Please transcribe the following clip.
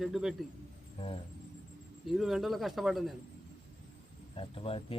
Shed పెట్టి ఇరు ఎండలు కష్టపడ్డా నేను. కష్టపడితే.